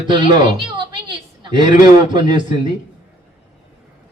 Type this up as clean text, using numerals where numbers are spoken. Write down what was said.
మెథడ్లో ఓపెన్ చేస్తున్నా. Airway open చేస్తుంది.